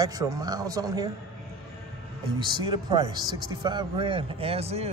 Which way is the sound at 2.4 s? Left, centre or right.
Centre.